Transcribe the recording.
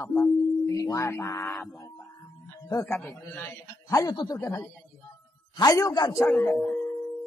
Apa? Moal paham, moal paham. Heuh kade. Hayu tuturkeun hayu. Hayu gancang.